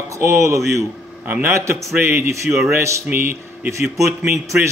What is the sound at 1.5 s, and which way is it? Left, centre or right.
A man's voice, right.